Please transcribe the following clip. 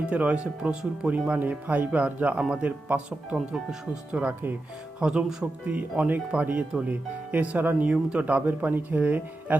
রয়েছে প্রচুর পরিমাণে ফাইবার, যা আমাদের পাচকতন্ত্রকে সুস্থ রাখে, হজম শক্তি অনেক বাড়িয়ে তোলে। এছাড়া নিয়মিত ডাবের পানি খেলে।